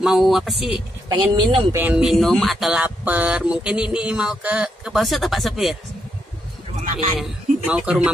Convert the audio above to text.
Mau apa sih? Pengen minum atau lapar. Mungkin ini mau ke Baso atau Pak Sopir? Rumah makan. Iya, mau ke rumah.